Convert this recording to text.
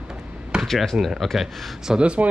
Get your ass in there. Okay, so this one